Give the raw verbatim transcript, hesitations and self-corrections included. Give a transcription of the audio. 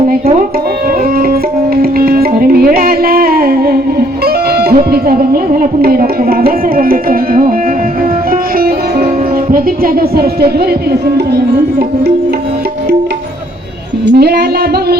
नाही का हो? अरे मिळाला झोपडीचा बंगला झाला पुन्हा डॉक्टर बाबासाहेब आंबेडकरांचा. हो, प्रदीप जाधव सर स्टेजवर येतील असे मी त्यांना विनंती करतो. मिळाला बंगला.